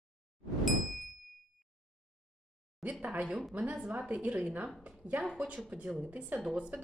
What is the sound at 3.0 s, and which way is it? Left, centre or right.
Speech, right.